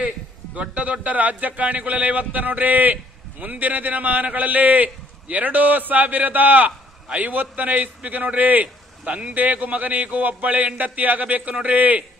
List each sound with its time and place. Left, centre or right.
0.5 s a man's voice: right